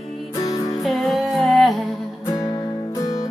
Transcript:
Yeah.